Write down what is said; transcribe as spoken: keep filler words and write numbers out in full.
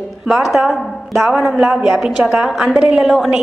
వార్త దావానంలా వ్యాపించాక అందరిళ్లలో ఉన్న.